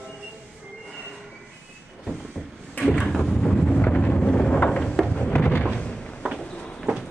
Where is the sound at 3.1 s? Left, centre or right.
Centre.